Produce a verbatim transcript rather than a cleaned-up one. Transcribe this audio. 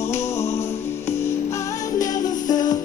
I never felt.